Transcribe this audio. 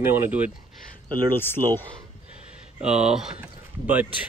You may want to do it a little slow, but